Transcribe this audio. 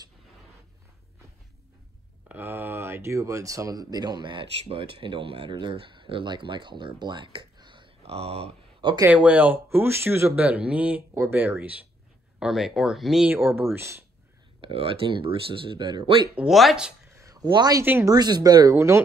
I do, but some of they don't match, but it don't matter. They're like my color, black. Okay, well, whose shoes are better, me or Barry's? Or me or Bruce? I think Bruce's is better. Wait, what? Why do you think Bruce is better? Well, don't.